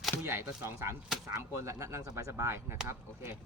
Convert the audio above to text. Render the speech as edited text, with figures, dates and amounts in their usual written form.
ผู้ใหญ่ก็2 3 3คนละนั่งสบายๆนะครับโอเค